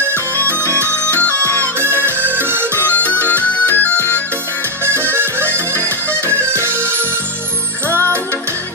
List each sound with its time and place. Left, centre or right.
0.7 s music: right
1.3 s music: centre
1.8 s music: right
2.7 s music: left
5.1 s music: right